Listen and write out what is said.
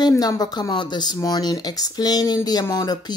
Same number come out this morning explaining the amount of people.